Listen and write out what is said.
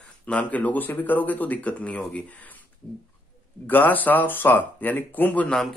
नाम के लोगों से भी करोगे तो दिक्कत नहीं होगी। गा सा सा यानी कुंभ नाम के।